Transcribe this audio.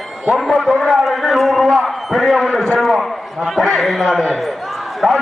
கொம்ப தொழிலாளருக்கு 100 ரூபா பெரிய ஒன்று செல்வம். மேல்நாடு.